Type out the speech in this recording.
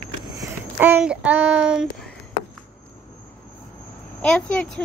And, after 2